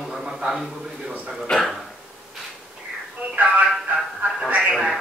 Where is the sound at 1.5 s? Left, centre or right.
Centre.